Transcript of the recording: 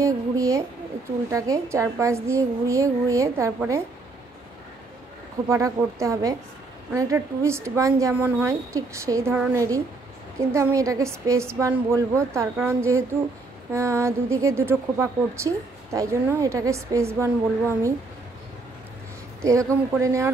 ঘুরিয়ে চুলটাকে চারপাশ দিয়ে ঘুরিয়ে ঘুরিয়ে তারপরে খোপাটা করতে হবে। অনেকটা টুইস্ট বান যেমন হয় ঠিক সেই ধরনেরই, কিন্তু আমি এটাকে স্পেস বান বলবো, তার কারণ যেহেতু দুদিকে দুটো খোপা করছি তাই জন্য এটাকে স্পেস বান বলবো আমি। তো এরকম করে নেওয়ার।